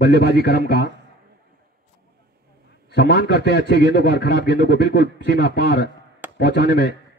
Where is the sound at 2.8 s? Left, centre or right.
Left.